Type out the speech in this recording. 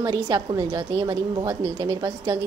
मरी से आपको मिल जाते हैं, ये मरी में बहुत मिलते हैं। मेरे पास इस तरह की।